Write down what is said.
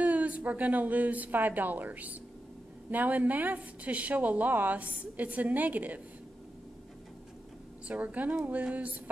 We're going to lose $5. Now in math, to show a loss, it's a negative. So we're going to lose